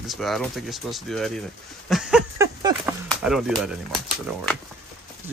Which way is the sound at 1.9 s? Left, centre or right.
Centre.